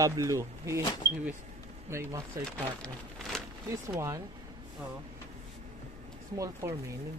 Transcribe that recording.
Blue. He is my master cutter. This one, Oo. Small for me.